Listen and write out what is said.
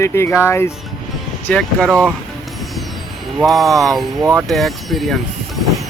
Guys, check કરો. વાહ, what experience!